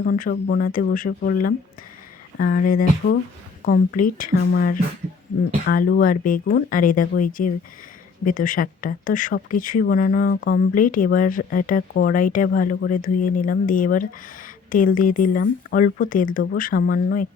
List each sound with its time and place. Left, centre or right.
0.0 s speech: left